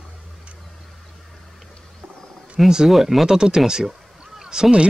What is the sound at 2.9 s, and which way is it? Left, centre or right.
Speech, centre.